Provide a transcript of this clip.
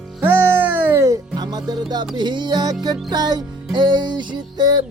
হে, আমাদের দাবি একটাই, এই শীতে।